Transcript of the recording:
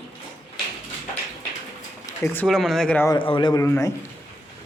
Eggs కూడా మన దగ్గర అవైలబుల్ ఉన్నాయి.